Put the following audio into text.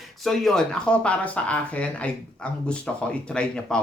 So yun, ako para sa akin ay ang gusto ko, i-try niya pa.